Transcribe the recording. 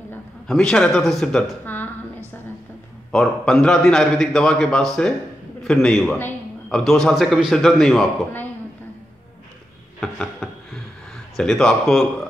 मिला था। हमेशा रहता था सिर दर्द? हाँ, हमेशा रहता था। और 15 दिन आयुर्वेदिक दवा के बाद से फिर नहीं हुआ? नहीं हुआ। अब 2 साल से कभी सिर दर्द नहीं हुआ आपको? नहीं होता है। चलिए, तो आपको।